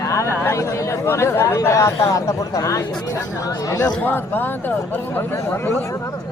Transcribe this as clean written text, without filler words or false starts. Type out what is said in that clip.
ಇಲ್ಲ, ಫೋನ್ ಬಾ ಅಂತ.